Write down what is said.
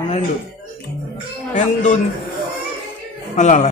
അങ്ങനെയുണ്ട്. എന്തോന്നി? നല്ലതാണല്ലേ?